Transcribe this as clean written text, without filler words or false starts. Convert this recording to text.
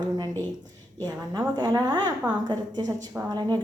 నండి. ఏమన్నా ఒకవేళ పాము కరిస్తే చచ్చిపోవాలనే.